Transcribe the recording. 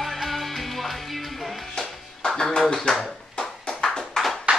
Give it another shot.